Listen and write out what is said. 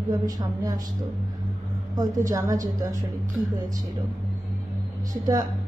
সামনে আসতো, হয়তো জানা যেত আসলে কি হয়েছিল সেটা।